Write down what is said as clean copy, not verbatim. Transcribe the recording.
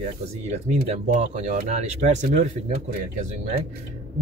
Az ívet minden balkanyarnál, és persze Murphy, hogy mi akkor érkezünk meg.